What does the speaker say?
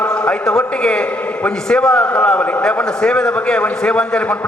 ಐತ ಒಟ್ಟಿಗೆ ಒಂಜಿ ಸೇವಾ ಕಲಾವಳಿ ದೇಪಂಡ ಸೇವೆದ ಬಗ್ಗೆ ಒಂಜಿ ಸೇವಾಂಜಲಿ ಪನ್ಪುನ.